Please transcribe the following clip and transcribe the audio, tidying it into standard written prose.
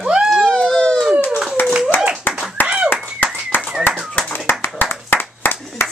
Why is he trying to make me cry?